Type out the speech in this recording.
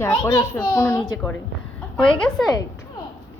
যা করে সম্পূর্ণ নিজে করে। হয়ে গেছে?